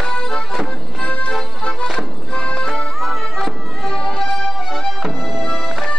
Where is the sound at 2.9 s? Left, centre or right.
Centre.